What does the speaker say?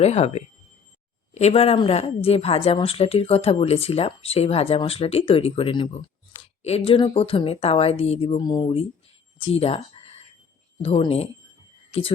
হবে। এবার আমরা যে ভাজা মশলাটির কথা বলেছিলাম সেই ভাজা মশলাটি তৈরি করে নেব। এর জন্য প্রথমে তাওয়ায় দিয়ে দিব মৌরি, জিরা, ধনে, কিছু।